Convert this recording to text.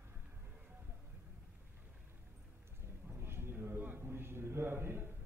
Pouliche née le 2 avril.